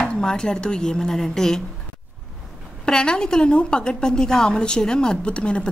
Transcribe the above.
మాట్లాడుతూ ఏమన్నాడంటే, ప్రణాళికలను పగడ్బందీగా అమలు చేయడం అద్భుతమైన.